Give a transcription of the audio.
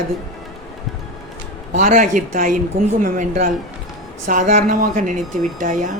வாராகி தாயின் குங்குமம் என்றால் சாதாரணமாக நினைத்து விட்டாயா?